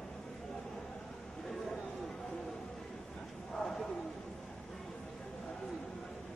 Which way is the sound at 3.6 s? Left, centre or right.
Centre.